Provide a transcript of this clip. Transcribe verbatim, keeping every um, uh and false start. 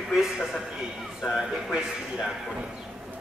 Questa sapienza e questi miracoli.